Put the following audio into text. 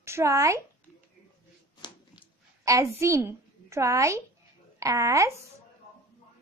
Triazine, try as.